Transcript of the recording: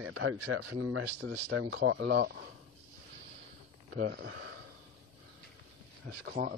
It pokes out from the rest of the stem quite a lot, but that's quite a